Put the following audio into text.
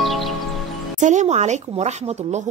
السلام عليكم ورحمة الله.